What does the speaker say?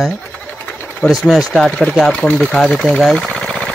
है। और इसमें स्टार्ट करके आपको हम दिखा देते हैं गाइस।